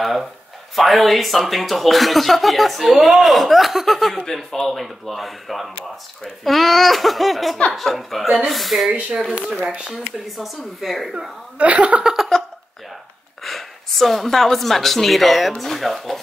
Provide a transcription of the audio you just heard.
Finally, something to hold my GPS in. If you've been following the blog, you've gotten lost quite a few times. I don't know if that's mentioned, but Ben is very sure of his directions, but he's also very wrong. Yeah. So that was much needed. This will be helpful.